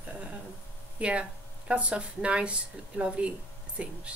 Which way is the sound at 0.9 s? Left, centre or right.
Right.